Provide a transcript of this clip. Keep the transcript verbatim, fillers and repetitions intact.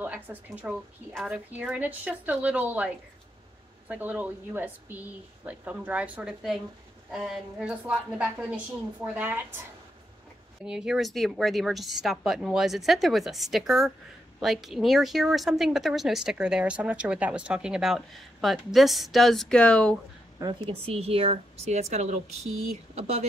Access control key out of here, and it's just a little like, it's like a little U S B like thumb drive sort of thing, and there's a slot in the back of the machine for that. And you, here was the where the emergency stop button was. It said there was a sticker like near here or something, but there was no sticker there, so I'm not sure what that was talking about. But this does go, I don't know if you can see here, see that's got a little key above it.